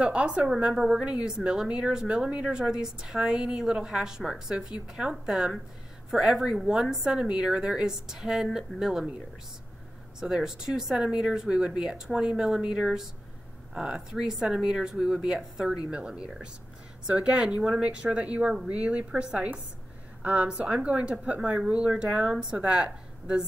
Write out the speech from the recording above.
So also remember, we're going to use millimeters. Millimeters are these tiny little hash marks. So if you count them, for every 1 centimeter, there is 10 millimeters. So there's 2 centimeters, we would be at 20 millimeters. 3 centimeters, we would be at 30 millimeters. So again, you want to make sure that you are really precise. So I'm going to put my ruler down so that the